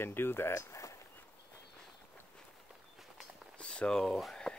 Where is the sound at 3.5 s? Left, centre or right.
Centre.